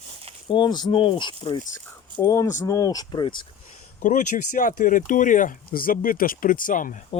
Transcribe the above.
Он знову шприцик, он знову шприцик. Коротше, вся територія забита шприцами.